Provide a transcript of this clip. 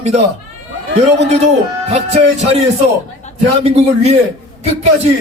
여러분들도 각자의 자리에서 대한민국을 위해 끝까지.